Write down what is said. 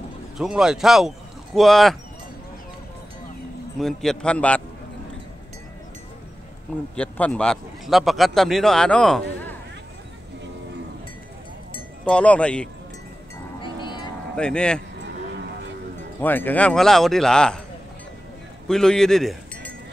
สูง 120 กว่า 17,000 บาท 17,000 บาท รับประกันตำหนิเนาะอาเนาะ ต่อรองได้อีก ได้แน่ ห้วย ก็งามของลาวดีล่ะ ปุยลุยอยู่เด้เด้